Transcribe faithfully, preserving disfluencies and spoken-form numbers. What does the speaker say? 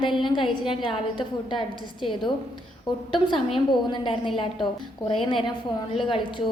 അതെല്ലാം കഴിച്ച് ഞാൻ രാവിലത്തെ ഫുഡ് അഡ്ജസ്റ്റ് ചെയ്തു. ഒട്ടും സമയം പോകുന്നുണ്ടായിരുന്നില്ല കേട്ടോ. കുറേ നേരം ഫോണിൽ കളിച്ചു.